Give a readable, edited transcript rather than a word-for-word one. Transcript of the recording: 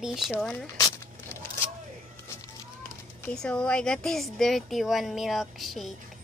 Edition. Okay, so I got this dirty one milkshake.